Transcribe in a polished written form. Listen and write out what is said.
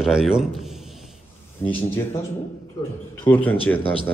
Rayon. Neshinshi etaj bul? Tórtinshi etajda.